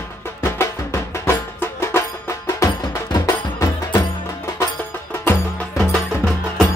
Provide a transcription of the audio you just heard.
(no speech)